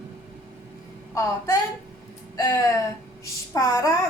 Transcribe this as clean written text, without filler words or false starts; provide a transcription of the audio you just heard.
O, ten szpara.